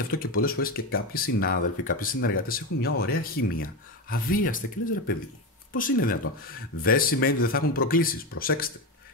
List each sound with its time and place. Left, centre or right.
0.1 s speech: left